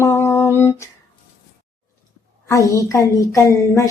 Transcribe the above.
अयि कलिकल्मष।